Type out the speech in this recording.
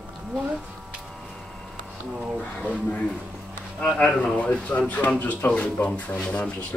What? So, Oh, man. I don't know. I'm just totally bummed from it. I'm just.